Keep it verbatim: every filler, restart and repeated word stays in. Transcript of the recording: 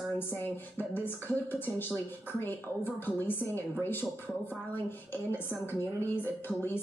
Saying that this could potentially create over-policing and racial profiling in some communities if police.